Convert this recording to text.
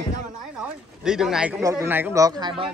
Đi đường này cũng được, đường này cũng được, hai bên.